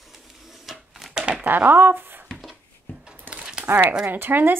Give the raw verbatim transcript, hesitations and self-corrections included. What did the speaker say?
Cut that off. All right, we're gonna turn this